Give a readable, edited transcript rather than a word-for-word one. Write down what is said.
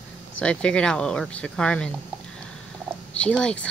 So I figured out what works for Carmen. She likes